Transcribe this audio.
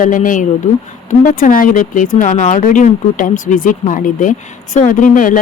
ಅಲ್ಲೇ ಇರೋದು. ತುಂಬ ಚೆನ್ನಾಗಿದೆ ಪ್ಲೇಸು. ನಾನು ಆಲ್ರೆಡಿ ಒಂದು 2 ಟೈಮ್ಸ್ ವಿಸಿಟ್ ಮಾಡಿದ್ದೆ. ಸೊ ಅದರಿಂದ ಎಲ್ಲ.